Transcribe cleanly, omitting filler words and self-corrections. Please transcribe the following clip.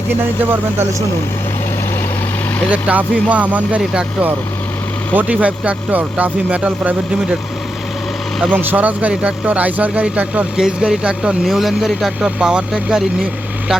কিনে নিতে পারবেন। তাহলে শুনুন, এই যে টাফি মহামান গাড়ি tractor, 45 tractor, toffee metal private limited এবং স্বরাজ গাড়ি ট্রাক্টর, আইসার গাড়ি ট্রাক্টর, কেজ গাড়ি ট্রাক্টর, নিউল্যান্ড গাড়ি ট্রাক্টর, পাওয়ার টেক গাড়ি।